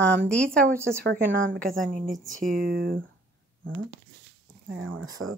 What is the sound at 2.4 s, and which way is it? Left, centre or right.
Speech, right.